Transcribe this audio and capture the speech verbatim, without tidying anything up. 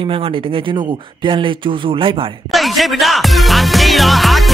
ကနေသူငယ်ချင်းတို့ကိုပြန်လည်ကြိုဆိုလိုက်ပါတယ်။ သိရှိမနာအာတီလာအာ။